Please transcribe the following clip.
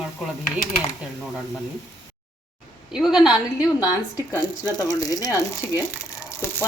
ಮಾಡ್ಕೊಳ್ಳೋದು ಹೇಗೆ ಅಂತೇಳಿ ನೋಡೋಣ ಬನ್ನಿ. ಇವಾಗ ನಾನಿಲ್ಲಿ ಒಂದು ನಾನ್ ಸ್ಟಿಕ್ ಹಂಚನ್ನ ತೊಗೊಂಡಿದ್ದೀನಿ. ಹಂಚಿಗೆ ತುಪ್ಪ.